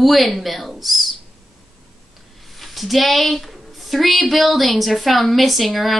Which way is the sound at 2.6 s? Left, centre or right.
Centre.